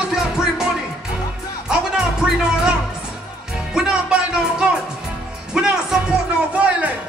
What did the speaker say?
We are pre money. And we not pre no wrongs. We not buy no gun. We not support no violence.